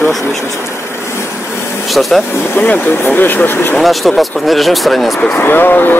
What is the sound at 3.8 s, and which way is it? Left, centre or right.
Speech, centre.